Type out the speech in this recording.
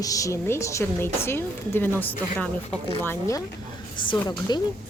Щини з черницею 90 грамів пакування, 40 гривень.